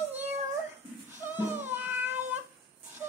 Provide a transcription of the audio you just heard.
You.